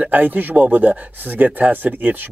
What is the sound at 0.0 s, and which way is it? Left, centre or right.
Speech, right.